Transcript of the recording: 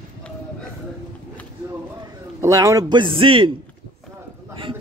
الله يعاون أبو الزين.